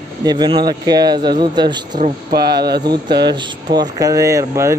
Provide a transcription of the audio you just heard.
È venuta a casa tutta stroppata, tutta sporca d'erba.